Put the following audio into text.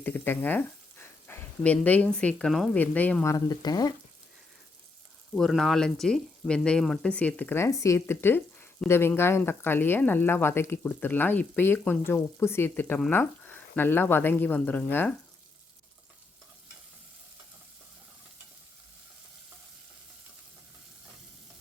சேர்த்துக்கிட்டேங்க. வெந்தயம் சேர்க்கணும், வெந்தயம் மறந்துட்டேன். ஒரு 4-5 வெந்தயம் மட்டும் சேர்த்துக்கிறேன். சேர்த்துட்டு இந்த வெங்காயம் தக்காளியை நல்லா வதக்கி கொடுத்துடலாம். இப்போயே கொஞ்சம் உப்பு சேர்த்துட்டோம்னா நல்லா வதங்கி வந்துடுங்க.